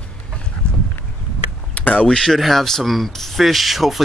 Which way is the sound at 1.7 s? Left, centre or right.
Left.